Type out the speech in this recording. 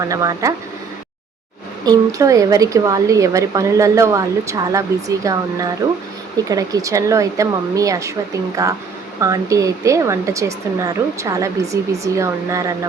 అన్నమాట. ఇంట్లో ఎవరికి వాళ్ళు ఎవరి పనులలో వాళ్ళు చాలా బిజీగా ఉన్నారు. ఇక్కడ కిచెన్లో అయితే మమ్మీ, అశ్వత్ ఇంకా ఆంటీ అయితే వంట చేస్తున్నారు. చాలా బిజీ బిజీగా ఉన్నారన్నమాట.